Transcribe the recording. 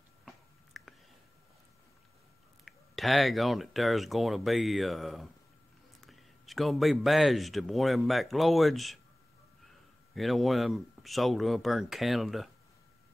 Tag on it there is going to be, it's going to be badged to one of them McLeods. You know, one of them sold up there in Canada.